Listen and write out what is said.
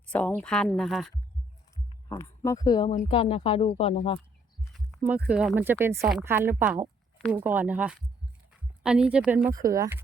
2,000นะคะ ค่ะมะเขือเหมือนกันนะคะ ดูก่อนนะคะ มะเขือมันจะเป็น2,000หรือเปล่า ดูก่อนนะคะ อันนี้จะเป็นมะเขือ